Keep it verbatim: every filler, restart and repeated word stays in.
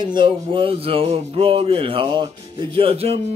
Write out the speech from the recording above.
In the words of a broken heart, it's just a.